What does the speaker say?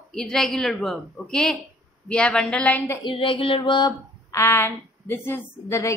Irregular verb. Okay, we have underlined the irregular verb and this is the